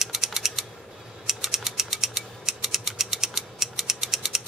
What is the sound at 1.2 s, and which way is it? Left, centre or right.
Mechanisms, centre.